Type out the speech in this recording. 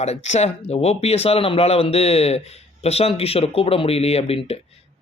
அடச்ச, இந்த ஓபிஎஸ்ஸால் நம்மளால் வந்து பிரசாந்த் கிஷோரை கூப்பிட முடியலையே அப்படின்ட்டு.